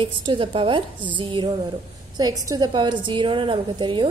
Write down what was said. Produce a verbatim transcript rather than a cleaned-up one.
X to the power ஜீரோன்னு வரும். So x to the power ஜீரோன்னு நமக்கு தெரியும்.